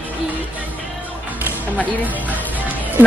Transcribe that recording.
Am I eating?